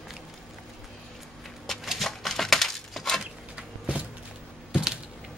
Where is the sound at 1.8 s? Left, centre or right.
Centre.